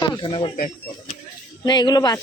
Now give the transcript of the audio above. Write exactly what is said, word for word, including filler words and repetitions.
এখানে আবার প্যাক করা। না, এগুলো।